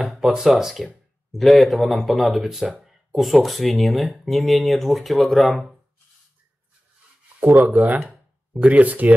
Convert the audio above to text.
По-царски. Для этого нам понадобится кусок свинины, не менее 2 килограмм, курага, грецкие